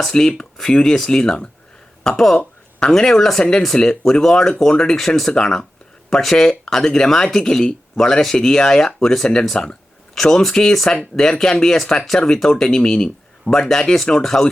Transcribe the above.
Sleep furiously എന്നാണ്. അപ്പോൾ അങ്ങനെയുള്ള സെൻറ്റൻസിൽ ഒരുപാട് കോൺട്രഡിക്ഷൻസ് കാണാം. പക്ഷേ അത് ഗ്രമാറ്റിക്കലി വളരെ ശരിയായ ഒരു സെൻറ്റൻസാണ്. Chomsky said there can be a structure without any meaning, but that is not how.